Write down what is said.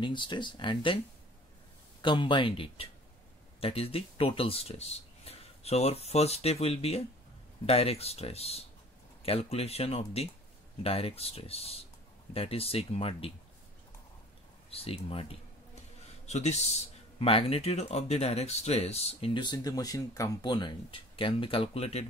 Stress and then combined it, that is the total stress. So our first step will be a direct stress, calculation of the direct stress, that is sigma D. Sigma D. So this magnitude of the direct stress induced in the machine component can be calculated.